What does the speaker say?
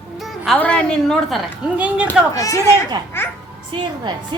ಅವ್ರ ನಿನ್ನ ನೋಡ್ತಾರೆ. ಹಿಂಗೆ ಹಿಂಗೆ ಹಿಡ್ಕೋಬೇಕು, ಸೀದಾ ಹಿಡ್ಕ, ಸೀರ್ದ.